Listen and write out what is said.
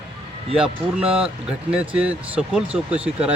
या पूर्ण घटनेचे सखोल चौकशी करावी.